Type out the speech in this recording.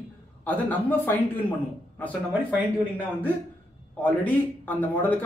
அதை நம்ம fine tune பண்ணுவோம். நான் சொன்ன மாதிரி ஃபைன் டியூனிங்னா வந்து ஆல்ரெடி அந்த மாடலுக்கு.